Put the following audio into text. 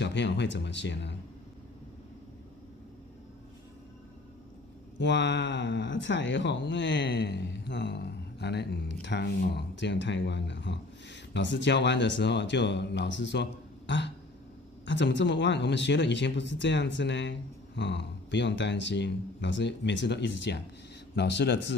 小朋友会怎么写呢？哇，彩虹哎，哦，按呢毋通哦，这样太弯了哈。老师教弯的时候，就老师说啊，怎么这么弯？我们学的以前不是这样子呢？哦，不用担心，老师每次都一直讲，老师的字。